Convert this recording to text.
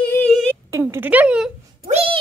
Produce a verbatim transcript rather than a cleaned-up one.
Dun, dun, dun, dun.